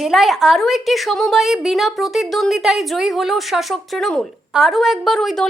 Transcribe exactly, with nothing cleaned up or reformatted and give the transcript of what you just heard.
জেলায় আরও একটি সমবায়ে বিনা প্রতিদ্বন্দ্বিতায় জয়ী হল শাসক তৃণমূল। আরও একবার ওই দল।